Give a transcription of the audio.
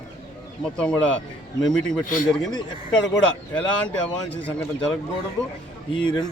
మొత్తం కూడా మేము మీటింగ్ పెట్టుకోవడం జరిగింది. ఎక్కడ కూడా ఎలాంటి అవాంఛనీయ సంఘటన జరగకూడదు. ఈ 2